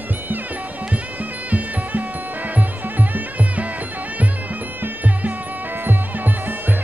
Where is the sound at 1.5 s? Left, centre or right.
Right.